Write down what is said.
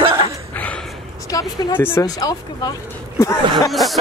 Ich glaube, ich bin heute noch nicht aufgewacht.